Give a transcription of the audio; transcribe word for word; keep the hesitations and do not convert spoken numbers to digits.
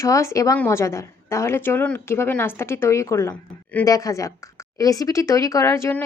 সহজ এবং মজাদার। তাহলে চলুন কিভাবে নাস্তাটি তৈরি করলাম দেখা যাক। রেসিপিটি তৈরি করার জন্য।